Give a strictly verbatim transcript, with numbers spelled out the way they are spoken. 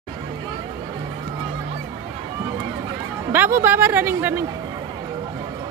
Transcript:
Babu Baba running running.